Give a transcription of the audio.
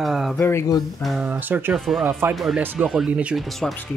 Very good searcher for 5 or less Goku lineage with the Swapscape.